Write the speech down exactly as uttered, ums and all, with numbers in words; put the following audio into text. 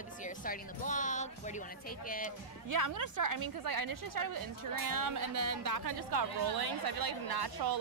This year, starting the blog, where do you want to take it? Yeah, I'm gonna start, I mean, because I initially started with Instagram and then that kind of just got rolling. So I feel like it's natural.